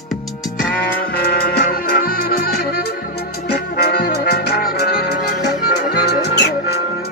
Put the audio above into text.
(no speech)